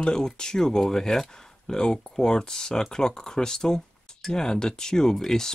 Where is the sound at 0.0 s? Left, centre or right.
Centre.